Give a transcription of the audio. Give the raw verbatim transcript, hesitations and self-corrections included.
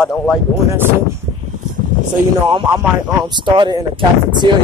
I don't like doing that shit. So, you know, I'm, I might um start it in a cafeteria.